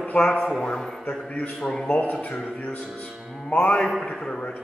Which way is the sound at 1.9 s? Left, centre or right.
Left.